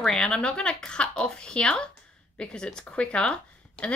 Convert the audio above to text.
Around. I'm not going to cut off here because it's quicker. And then